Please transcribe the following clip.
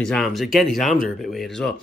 His arms, again, his arms are a bit weird as well.